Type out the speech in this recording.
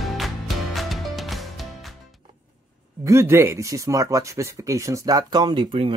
Good day, this is smartwatchspecifications.com, the premier